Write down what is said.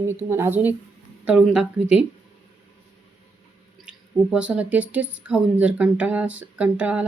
मी तुम्हाला अजून एक तळून दाखविते. उपवासाला तेच तेच खाऊन जर कंटाळा आला.